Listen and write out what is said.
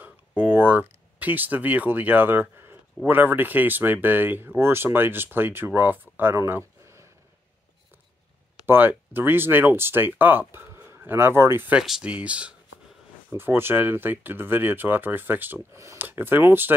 or pieced the vehicle together, whatever the case may be, or somebody just played too rough, I don't know. But the reason they don't stay up, and I've already fixed these, unfortunately I didn't think to do the video until after I fixed them. If they won't stay